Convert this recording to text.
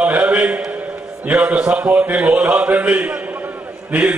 Having, you have to support him wholeheartedly. He is